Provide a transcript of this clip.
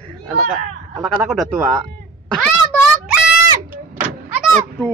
Anak-anak udah tua. Ah, bukan. Aduh.